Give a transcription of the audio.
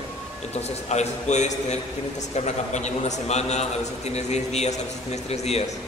Entonces, a veces tienes que sacar una campaña en una semana, a veces tienes 10 días, a veces tienes 3 días.